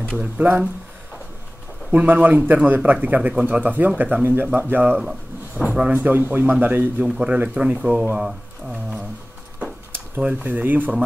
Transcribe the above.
Del plan, un manual interno de prácticas de contratación, que también ya probablemente hoy mandaré yo un correo electrónico a todo el PDI informando.